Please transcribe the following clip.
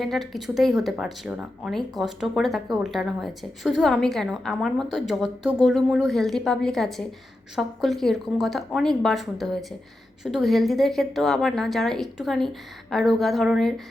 আর কিছুতেই হতে পারছিল না, অনেক কষ্ট করে তাকে উল্টানো হয়েছে। শুধু আমি কেন, আমার মতো যত গোলুমোলু হেলদি পাবলিক আছে সকলকে এরকম কথা অনেকবার শুনতে হয়েছে। শুধু হেলদিদের ক্ষেত্রেও আবার না, যারা একটুখানি রোগা ধরনের।